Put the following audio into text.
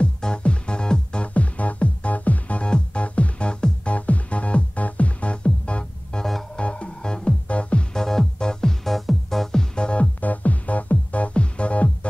(no speech)